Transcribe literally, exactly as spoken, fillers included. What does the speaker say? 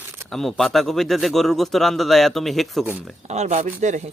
আম্মু, পাতাকপি দিয়ে যে গরুর গোস্ত রান্ধা যায়, তুমি হেকছো কমবে? আমার ভাবির দের।